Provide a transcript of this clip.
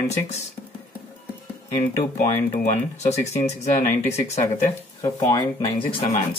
6 into 0.1, so 16 6 96 ಆಗುತ್ತೆ. So 0.96 ನಮ್ಮ answer.